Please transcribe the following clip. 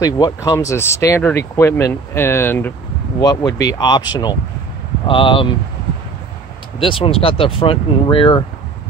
What comes as standard equipment and what would be optional. This one's got the front and rear.